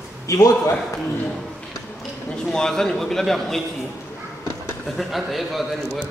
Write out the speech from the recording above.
Ibotwa. Nshi mwaza nibo bila bya mwiti. Ata Yesu aza nibo.